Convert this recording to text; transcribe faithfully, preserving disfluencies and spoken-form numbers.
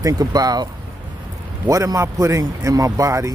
Think about, what am I putting in my body?